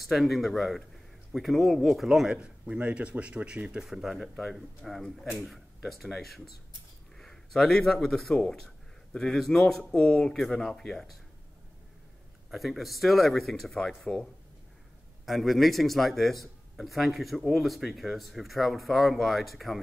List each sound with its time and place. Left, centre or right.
0.0 s speech: centre; by 3.7 s right
3.7 s speech: centre
12.4 s speech: centre